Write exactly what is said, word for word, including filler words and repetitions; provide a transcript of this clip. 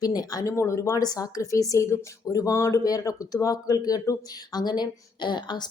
പിന്നെ അനുമോൾ ഒരുപാട് സാക്രിഫൈസ് ചെയ്തു, ഒരുപാട് പേരുടെ കുത്തുവാക്കുകൾ കേട്ടു. അങ്ങനെ.